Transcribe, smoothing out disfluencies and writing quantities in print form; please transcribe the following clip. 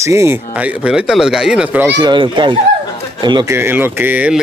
Sí, pero ahorita las gallinas, pero vamos a ir a ver el cal. En lo que él.